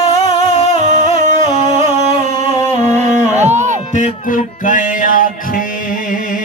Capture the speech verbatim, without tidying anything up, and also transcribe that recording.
ते को कै आखे।